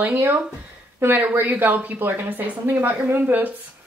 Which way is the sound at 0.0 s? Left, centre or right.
Right.